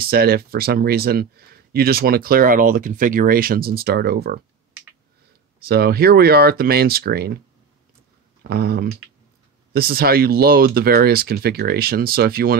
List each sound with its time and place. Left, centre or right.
0.0 s speech: right
5.7 s speech: right
8.5 s speech: right